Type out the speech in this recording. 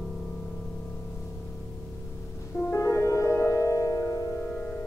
(no speech)